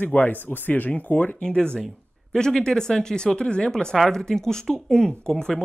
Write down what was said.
Iguais, ou seja, em cor e em desenho. Vejam que interessante esse outro exemplo, essa árvore tem custo 1, como foi